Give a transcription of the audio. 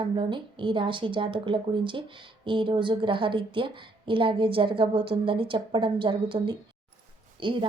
లోని ఈ రాశి జాతకుల గురించి ఈరోజు గ్రహరీత్యా ఇలాగే జరగబోతుందని చెప్పడం జరుగుతుంది. ఈ.